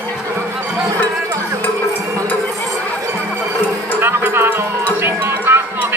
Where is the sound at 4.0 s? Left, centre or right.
Right.